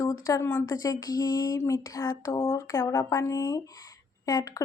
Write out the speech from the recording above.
দুধটার মধ্যে যে ঘি, মিঠা আতর, কেওড়া পানি অ্যাড করে।